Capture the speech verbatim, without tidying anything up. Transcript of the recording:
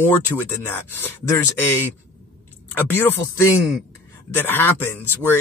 More to it than that. There's a, a beautiful thing that happens where